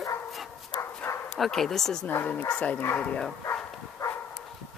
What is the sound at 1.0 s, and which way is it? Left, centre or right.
Bow-wow, left.